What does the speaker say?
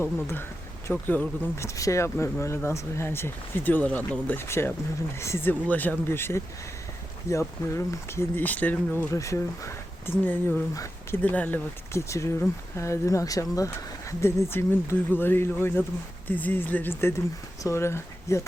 Olmadı. Çok yorgunum. Hiçbir şey yapmıyorum öğleden sonra. Yani videolar anlamında hiçbir şey yapmıyorum. Yani size ulaşan bir şey yapmıyorum. Kendi işlerimle uğraşıyorum. Dinleniyorum. Kedilerle vakit geçiriyorum. Dün akşam da Denizciğimin duygularıyla oynadım. Dizi izleriz dedim. Sonra